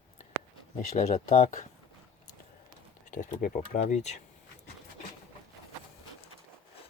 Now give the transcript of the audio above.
Myślę, że tak. Coś tutaj spróbuję poprawić.